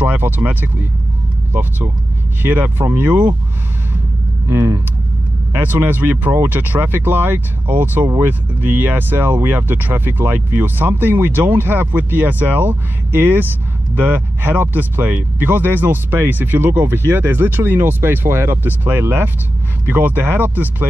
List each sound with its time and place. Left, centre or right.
0.0 s speech: right
4.5 s speech: right
5.5 s speech: right